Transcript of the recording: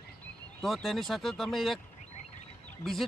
તો તેની સાથે તમે એક બીજી.